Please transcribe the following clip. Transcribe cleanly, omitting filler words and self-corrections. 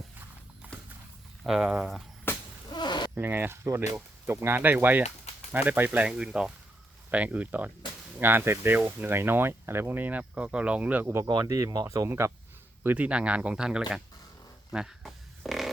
ยังไงอะรวดเร็วจบงานได้ไวอะนะได้ไปแปลงอื่นต่อ แปลงอื่นต่อ งานเสร็จเร็วเหนื่อยน้อยอะไรพวกนี้นะครับก็ลองเลือกอุปกรณ์ที่เหมาะสมกับพื้นที่หน้างานของท่านก็แล้วกัน นะ